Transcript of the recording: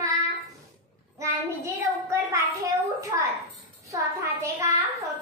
गांधीजी लवकर पहाटे उठत, स्वतःचे काम.